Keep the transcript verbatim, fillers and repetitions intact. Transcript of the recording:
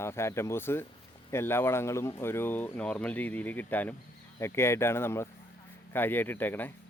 ഫാക്ടംഫോസ് എല്ലാ വളങ്ങളും ഒരു നോർമൽ രീതിയിൽ കിട്ടാനും ഒക്കെ ആയിട്ടാണ് നമ്മൾ കാര്യമായിട്ട് ഇട്ടേക്കണേ.